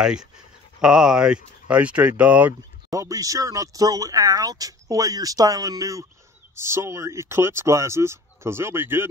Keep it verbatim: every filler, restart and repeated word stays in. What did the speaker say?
Hi. Hi. Hi, straight dog. I'll be sure not to throw out away your styling new solar eclipse glasses, 'cause they'll be good.